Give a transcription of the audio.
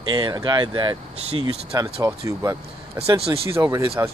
And a guy that she used to kind of talk to, but essentially she's over his house.